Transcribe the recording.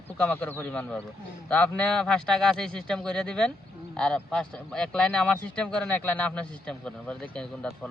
পোকামাকড়ের পরিমাণ বাড়বো। তো আপনি 5টা গাছ এই সিস্টেম করে দিবেন, আর এক লাইনে আমার সিস্টেম করেন, এক লাইনে আপনার সিস্টেম করেন, পরে দেখেন কোনটা ফলন।